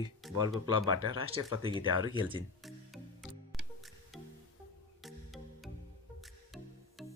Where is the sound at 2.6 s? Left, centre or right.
Centre.